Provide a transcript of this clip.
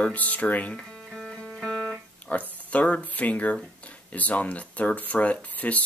Third string. Our third finger is on the third fret, fifth